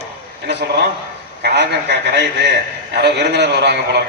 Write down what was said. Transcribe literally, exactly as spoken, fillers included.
என்ன சொல்றோம்? காகம் க- கரையுது, யாரோ விருந்தினர் வருவாங்க போல.